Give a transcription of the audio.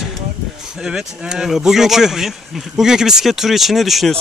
Evet. Bugünkü bisiklet turu için ne düşünüyorsun?